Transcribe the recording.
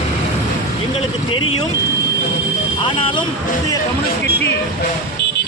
எங்களுக்கு தெரியும். ஆனாலும் இந்திய கம்யூனிஸ்ட் கட்சி.